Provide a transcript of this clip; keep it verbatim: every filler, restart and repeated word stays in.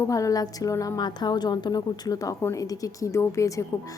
ভালো লাগছিল না, মাথাও যন্ত্রণা করছিলো তখন, এদিকে খিদেও পেয়েছে খুব।